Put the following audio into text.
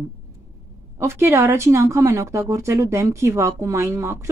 Ովքեր առաջին անգամ են օգտագործելու դեմքի վակուումային մաքրում,